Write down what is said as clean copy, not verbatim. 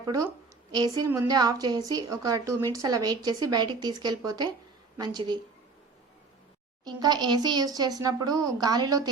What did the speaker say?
అప్పుడు ఏసీని ముందే ఆఫ్ చేసేసి ఒక 2 మినిట్స్ అలా వెయిట్ చేసి బయటికి తీసుకెళ్ళిపోతే మంచిది. ఇంకా ఏసీ యూస్ చేసినప్పుడు గాలిలో